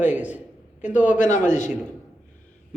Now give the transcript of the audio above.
হয়ে গেছে, কিন্তু ও বেনামাজি ছিল।